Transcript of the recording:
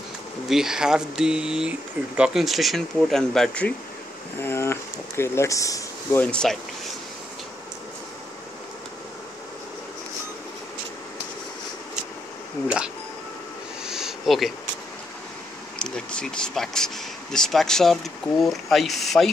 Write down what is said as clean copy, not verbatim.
We have the docking station port and battery. Okay, let's go inside. Oula. Okay, let's see the specs. The specs are the Core i5.